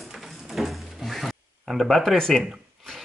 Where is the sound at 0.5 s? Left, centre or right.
Centre.